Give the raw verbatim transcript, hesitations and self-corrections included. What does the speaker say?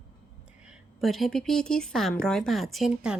เปิดให้พี่ๆที่ สามร้อย บาทเช่นกัน